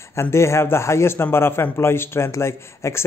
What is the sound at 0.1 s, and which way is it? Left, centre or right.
A man's voice, left.